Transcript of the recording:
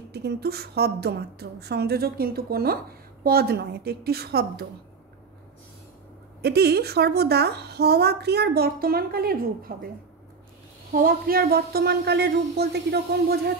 একটি কিন্তু শব্দ মাত্র, সংযোজক কিন্তু কোনো পদ নয়, এটি একটি শব্দ। এটি সর্বদা হওয়া ক্রিয়ার বর্তমানকালের রূপ হবে। হওয়া ক্রিয়ার বর্তমানকালের রূপ বলতে কীরকম বোঝাচ্ছে?